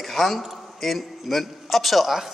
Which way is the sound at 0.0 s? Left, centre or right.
Centre.